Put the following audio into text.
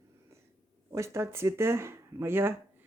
Ось так цвіте моя.